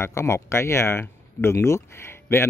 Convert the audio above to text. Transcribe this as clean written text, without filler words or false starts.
Có một cái đường nước để anh.